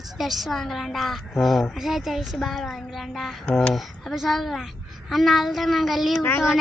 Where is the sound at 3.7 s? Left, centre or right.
Centre.